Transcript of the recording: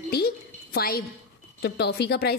35। तो टॉफ़ी का प्राइस।